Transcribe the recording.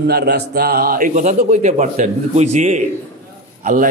রাস্তা, এই কথা তো কইতে পারতেন, কিন্তু কইছে আল্লাহ।